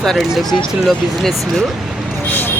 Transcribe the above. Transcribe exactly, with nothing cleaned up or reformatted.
రండి బీచ్ల్లో బిజినెస్లు.